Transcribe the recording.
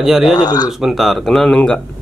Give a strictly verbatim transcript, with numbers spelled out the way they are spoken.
Ajari aja dulu sebentar, karena enggak.